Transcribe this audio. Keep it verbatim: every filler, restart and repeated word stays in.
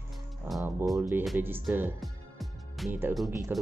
Uh, boleh register. Ni tak rugi kalau.